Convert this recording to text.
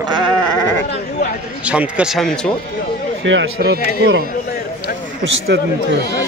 شحال من ذكر شحال من تو؟ فيها 10 ذكورة وستة نتوى.